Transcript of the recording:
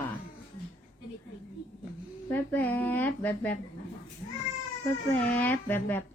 แวบแวบแวบแวบ แวบแวบแวบแวบ